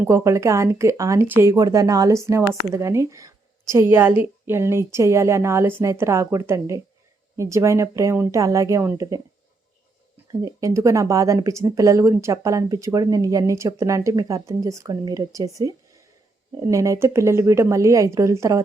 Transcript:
ఇంకొకళ్ళకి హాని చేయకూడదన్న ఆలోచన వస్తుంది కానీ చెయ్యాలి, వీళ్ళని ఇచ్చేయాలి అన్న ఆలోచన అయితే రాకూడదండి. నిజమైన ప్రేమ ఉంటే అలాగే ఉంటుంది. అది ఎందుకో నా బాధ అనిపించింది. పిల్లల గురించి చెప్పాలనిపించి కూడా నేను ఇవన్నీ చెప్తున్నా అంటే మీకు అర్థం చేసుకోండి మీరు వచ్చేసి. నేనైతే పిల్లల వీడియో మళ్ళీ 5 రోజుల తర్వాత.